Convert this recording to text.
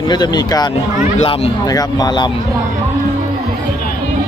ก็จะมีการลำนะครับมาลำ